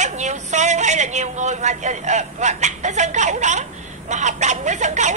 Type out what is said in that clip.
Nhiều show hay là nhiều người mà đặt cái sân khấu đó, mà hợp đồng với sân khấu.